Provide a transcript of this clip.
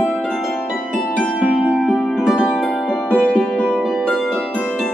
(no speech)